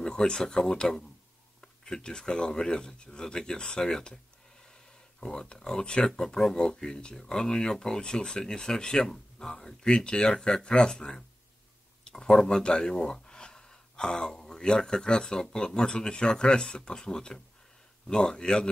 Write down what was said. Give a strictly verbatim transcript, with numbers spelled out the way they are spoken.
Хочется кому-то, чуть не сказал, врезать за такие советы. Вот. А вот человек попробовал Квинти. Он у него получился не совсем. А Квинти ярко-красная. Форма, да, его. А ярко-красного, может, он еще окрасится, посмотрим. Но я